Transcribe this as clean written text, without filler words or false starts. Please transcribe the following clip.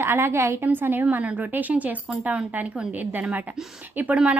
అలాగే ఐటమ్స్ అనేవి మనం రొటేషన్ చేసుకుంటూ ఉండటానికి ఉండేది అనమాట. ఇప్పుడు మనం.